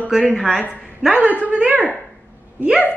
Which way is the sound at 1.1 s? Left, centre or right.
Right.